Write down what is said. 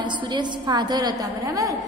Suresh father હતા, બરાબર?